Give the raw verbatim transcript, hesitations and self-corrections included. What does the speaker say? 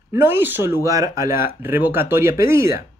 No hizo lugar a la revocatoria pedida.